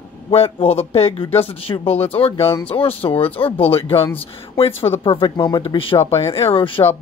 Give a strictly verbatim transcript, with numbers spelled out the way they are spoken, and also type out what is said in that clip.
wet while the pig, who doesn't shoot bullets or guns or swords or bullet guns, waits for the perfect moment to be shot by an arrow shot.